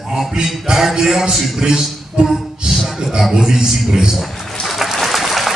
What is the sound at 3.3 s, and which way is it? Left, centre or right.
Music, centre.